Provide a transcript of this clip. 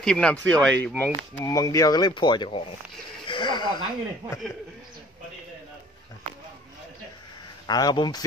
ทิ่มน้ำเชื่อไว้หม่องเดียวกันเลย พ้อเจ้าของ กำลังออกหนังอยู่นี่ เอาละครับผม